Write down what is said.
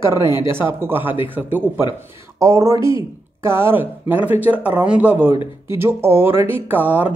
कर रहे हैं, जैसा आपको कहा देख सकते हो ऊपर, already car manufacture around the world, कि जो ऑलरेडी कार।